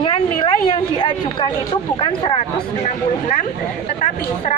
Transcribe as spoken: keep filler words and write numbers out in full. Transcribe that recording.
Dengan nilai yang diajukan itu bukan seratus enam puluh enam, tetapi.